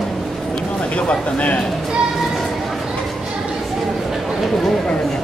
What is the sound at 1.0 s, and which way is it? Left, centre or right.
Speech, left.